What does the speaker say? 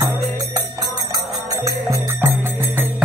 Hare Krishna.